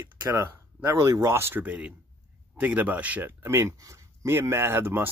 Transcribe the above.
Kind of not really roster baiting, thinking about shit. I mean, me and Matt have the